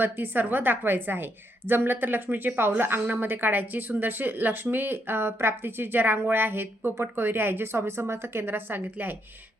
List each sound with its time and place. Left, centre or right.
0.0 s a woman's voice: right